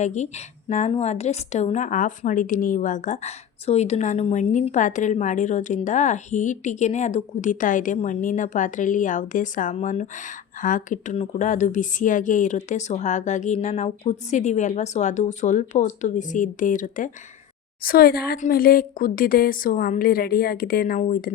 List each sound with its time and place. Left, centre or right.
0.0 s a woman's voice: left